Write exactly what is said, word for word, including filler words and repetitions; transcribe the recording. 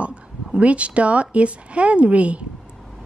Which dog is Henry?